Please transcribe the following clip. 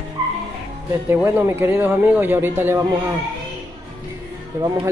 Bueno, mis queridos amigos, y ahorita le vamos a